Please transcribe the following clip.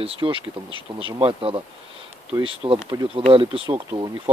Стежки, там что-то нажимать надо, то если туда попадет вода или песок, то не факт.